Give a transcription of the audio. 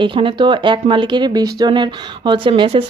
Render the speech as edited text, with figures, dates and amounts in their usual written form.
এখানে তো এক মালিকেরই 20 জনের হচ্ছে মেসেজ।